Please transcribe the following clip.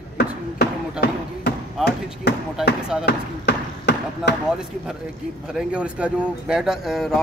Inch की जो मोटाई होगी, 8 इंच की मोटाई के साथ हम इसकी अपना वॉल इसकी भरेंगे और इसका जो बेड।